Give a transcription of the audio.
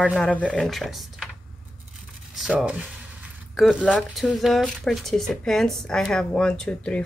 Are not of their interest. So good luck to the participants. I have 1, 2, 3,